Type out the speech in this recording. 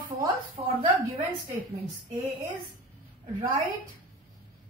False for the given statements. A is right.